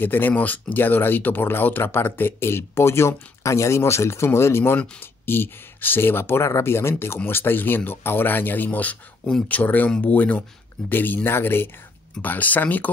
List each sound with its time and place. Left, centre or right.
0.0 s speech: left